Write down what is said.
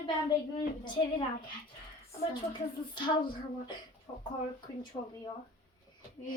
Ben Begüm'ü bir de. Çevir arkadaşlar. Ama çok hızlı sallama. Çok korkunç oluyor.